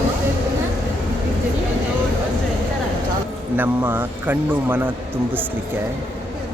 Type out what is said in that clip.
ನಮ್ಮ ಕಣ್ಣು ಮನ ತುಂಬಿಸ್ಲಿಕ್ಕೆ.